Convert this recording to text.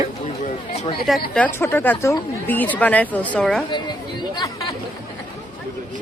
এটা একটা ছোটখাটো বিচ বানায় ফেলছে ওরা।